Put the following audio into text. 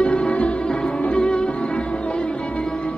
(no speech)